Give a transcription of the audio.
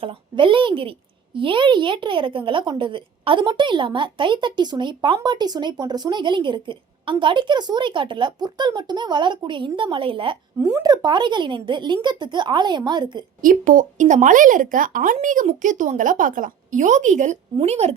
வெள்ளையங்கிரி 7 ஏற்ற இறக்கங்களை கொண்டது. அது மட்டும் இல்லாம கைத்தட்டி சுனை, பாம்பாட்டி சுனை போன்ற சுனைகள் இங்க இருக்கு. அங்க அடிக்கிற சூறைக்காற்றுல புற்கள் மட்டுமே வளரக்கூடிய இந்த மலையில 3 பாறைகள் இணைந்து லிங்கத்துக்கு ஆலயமா இருக்கு. இப்போ இந்த மலையில இருக்க ஆன்மீக முக்கியத்துவங்களை பார்க்கலாம். யோகிகள், முனிவர்கள்.